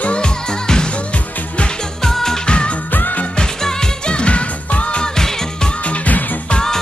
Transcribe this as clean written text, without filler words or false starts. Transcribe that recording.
Looking for a perfect stranger, I'm falling, falling.